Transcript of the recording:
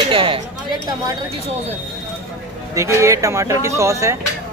क्या है? ये टमाटर की सॉस है। देखिए ये टमाटर की सॉस है।